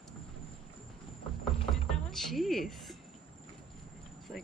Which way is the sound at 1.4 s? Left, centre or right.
Centre.